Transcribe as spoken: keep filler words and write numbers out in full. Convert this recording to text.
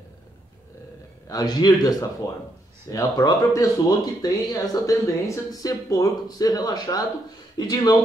agir dessa forma. É a própria pessoa que tem essa tendência de ser porco, de ser relaxado e de não